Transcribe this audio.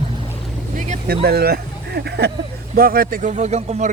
Yung dalawa. Bakit? Ikaw bagang kumar.